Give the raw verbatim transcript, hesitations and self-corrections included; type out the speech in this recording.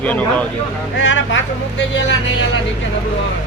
રૂપિયાનો ભાવ છે. પાછું મૂકી દેજે, એલા નહીં, એલા નીચે નબળું આવે.